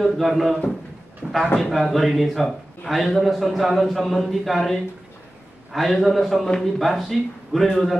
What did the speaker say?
गर्न ताकेता गरिनेछ। आयोजना सञ्चालन सम्बन्धी कार्य, आयोजना सम्बन्धी वार्षिक गृह योजना।